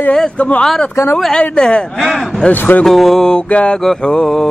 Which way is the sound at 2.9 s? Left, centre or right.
Centre.